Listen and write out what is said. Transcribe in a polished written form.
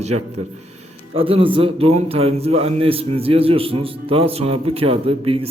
Olacaktır. Adınızı, doğum tarihinizi ve anne isminizi yazıyorsunuz. Daha sonra bu kağıdı bilgisayar